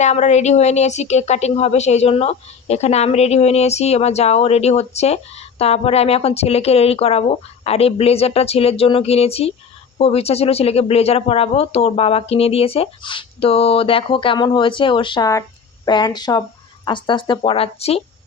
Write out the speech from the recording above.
আমরা রেডি হয়ে নিয়েছি, কেক কাটিং হবে সেই জন্য। এখানে আমি রেডি হয়ে নিয়েছি, আমার যাও রেডি হচ্ছে। তারপরে আমি এখন ছেলেকে রেডি করাবো। আর এই ব্লেজারটা ছেলের জন্য কিনেছি, খুব ইচ্ছা ছিল ছেলেকে ব্লেজার পরাবো, তো ওর বাবা কিনে দিয়েছে। তো দেখো কেমন হয়েছে, ওর শার্ট প্যান্ট সব আস্তে আস্তে পরাচ্ছি।